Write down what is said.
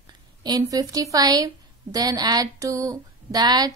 In 55, then add to that.